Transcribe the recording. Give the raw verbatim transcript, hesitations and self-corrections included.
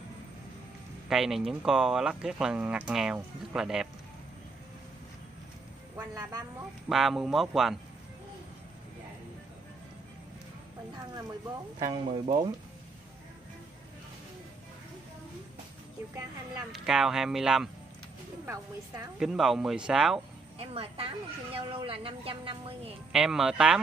Cây này những co lắc rất là ngặt nghèo, rất là đẹp. Hoành là ba mươi mốt. ba mươi mốt hoành. Hoành thân là mười bốn. Thân mười bốn. Chiều cao hai mươi lăm. Cao hai mươi lăm. Kính bầu mười sáu. Kính bầu mười sáu. M tám em xin giao lưu là năm trăm năm mươi ngàn. M tám.